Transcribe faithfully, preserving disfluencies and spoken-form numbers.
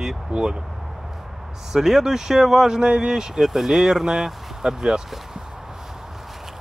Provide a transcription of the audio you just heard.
И ловим. Следующая важная вещь — это леерная обвязка.